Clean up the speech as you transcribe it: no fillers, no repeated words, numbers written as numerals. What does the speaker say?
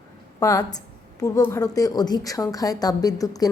5. পূর্ব ভারতে অধিক সংখ্যায় তাপবিদ্যুৎ কেন্দ্র।